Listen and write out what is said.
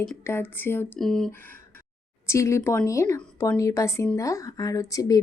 এটা হচ্ছে চিলি পনির, পনির পাসিন্দা, আর হচ্ছে।